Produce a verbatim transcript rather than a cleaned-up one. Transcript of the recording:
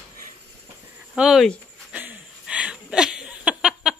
Hoy.